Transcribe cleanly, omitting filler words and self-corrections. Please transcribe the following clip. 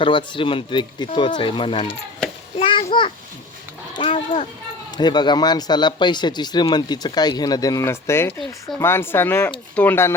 सर्वात श्रीमंत व्यक्ती तोच आहे मनाने. हे बघा, माणसाला पैशाची श्रीमंतीचं काय घेणं देणं नसतंय. माणसानं तोंडानं.